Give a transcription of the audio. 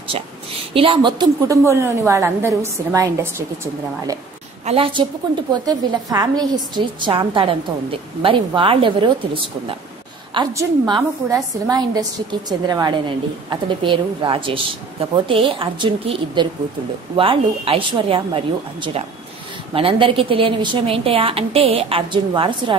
ఇలా మొత్తం కుటుంబంలోని వాళ్ళందరూ సినిమా ఇండస్ట్రీకి చెందిన వాళ్ళే. అలా చెప్పుకుంటూ పోతే వీళ్ళ ఫ్యామిలీ హిస్టరీ చాంతాడంతో ఉంది. మరి వాళ్ళెవరో తెలుసుకుందాం. అర్జున్ మామ కూడా సినిమా ఇండస్ట్రీకి చెందినవాడేనండి. అతడి పేరు రాజేష్. ఇకపోతే అర్జున్ కి ఇద్దరు కూతుళ్ళు, వాళ్ళు ఐశ్వర్య మరియు అంజనా. మనందరికీ తెలియని విషయం ఏంటయా అంటే అర్జున్ వారసురాలు.